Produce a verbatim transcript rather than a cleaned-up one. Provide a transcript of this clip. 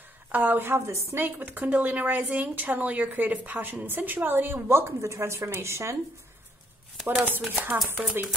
Uh, we have the snake with Kundalini rising. Channel your creative passion and sensuality. Welcome the transformation. What else we have for the